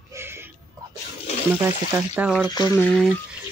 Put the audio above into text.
ᱵᱟᱠᱷᱟᱡ ᱥᱮᱛᱟᱜ ᱥᱮᱛᱟᱜ ᱦᱚᱲ ᱠᱚ ᱢᱮ᱾